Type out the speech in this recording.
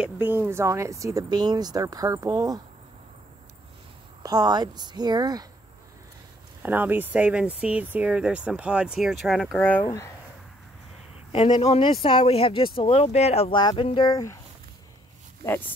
Get beans on it. See the beans? They're purple pods here. And I'll be saving seeds here. There's some pods here trying to grow. And then on this side, we have just a little bit of lavender that's